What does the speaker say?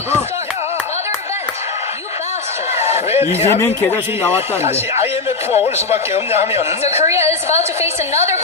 Start another event. You bastard. 왜 이재명 개자식 나왔다, 이제. 다시 IMF가 올 수밖에 없냐 하면 So Korea is about to face another